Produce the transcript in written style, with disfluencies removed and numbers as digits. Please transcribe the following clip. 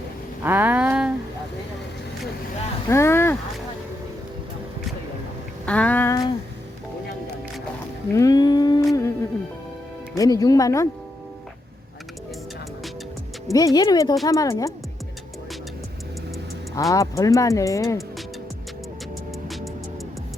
아, 왜냐면 주소지가 아, 아. 얘는 6만 원? 왜 얘는 왜 더 4만 원이야? 아, 벌마늘.